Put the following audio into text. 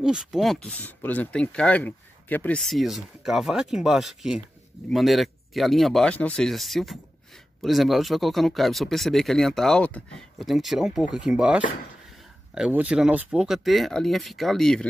Alguns pontos, por exemplo, tem caibro que é preciso cavar aqui embaixo aqui, de maneira que a linha baixa, né? Ou seja, se eu, por exemplo, eu estiver colocando o caibro, se eu perceber que a linha tá alta, eu tenho que tirar um pouco aqui embaixo. Aí eu vou tirando aos poucos até a linha ficar livre.